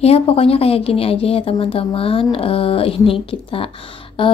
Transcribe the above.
Ya pokoknya kayak gini aja ya teman-teman. Ini kita.